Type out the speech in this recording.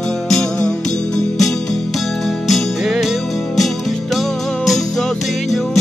Eu estou sozinho.